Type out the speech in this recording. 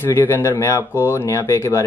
इस वीडियो के अंदर मैं आपको नया पे के बारे